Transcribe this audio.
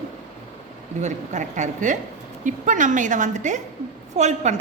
இது வரைக்கும் கரெக்டாக இருக்குது. இப்போ நம்ம இதை வந்துட்டு ஃபோல்ட் பண்ணுற.